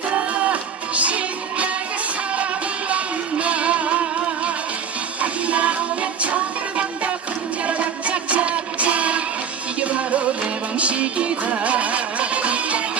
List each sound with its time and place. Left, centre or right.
0.2 s music: right
2.9 s music: right